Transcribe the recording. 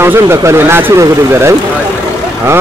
आउँछ नि त, कहिले नाचिरहेको देख्दैन है।